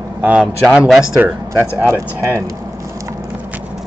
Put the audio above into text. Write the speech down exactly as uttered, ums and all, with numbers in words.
Um, Jon Lester, that's out of ten.